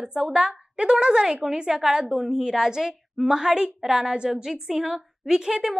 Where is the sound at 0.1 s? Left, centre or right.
Right.